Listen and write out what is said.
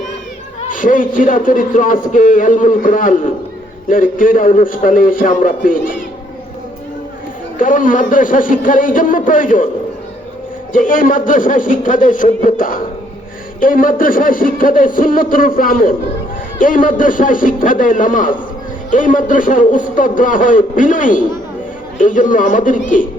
সেই চিরাচরিত্র আজকে এলমুল কোরআনের ক্রীড়া অনুষ্ঠানে এসে আমরা পেয়েছি। কারণ মাদ্রাসা শিক্ষার এই জন্য প্রয়োজন যে এই মাদ্রাসায় শিক্ষা দেয় সভ্যতা, এই মাদ্রাসায় শিক্ষা দেয় সুন্নতের উপর আমল, এই মাদ্রাসায় শিক্ষা দেয় নামাজ, এই মাদ্রাসার উস্তাদরা হয় বিনয়ী। এই জন্য আমাদেরকে।